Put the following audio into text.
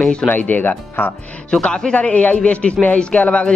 में ही सुनाई देगा। हाँ, सो काफ़ी सारे AI waste इसमें है। इसके अलावा अगर